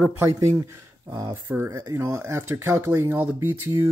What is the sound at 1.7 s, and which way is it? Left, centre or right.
Speech, right.